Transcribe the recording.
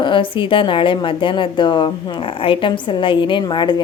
ಸೀದಾ ನಾಳೆ ಮಧ್ಯಾಹ್ನದ ಐಟಮ್ಸ್ ಎಲ್ಲ ಏನೇನು ಮಾಡಿದ್ವಿ.